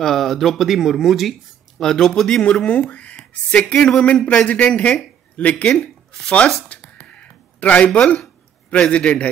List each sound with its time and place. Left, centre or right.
0.0 s speech: centre
1.8 s speech: centre
2.4 s a man's voice: centre
2.9 s a sound: left
3.2 s speech: centre
6.7 s a sound: centre
8.6 s a man's voice: left